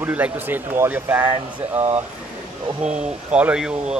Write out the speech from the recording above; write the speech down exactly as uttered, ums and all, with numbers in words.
Would you like to say to all your fans uh, who follow you?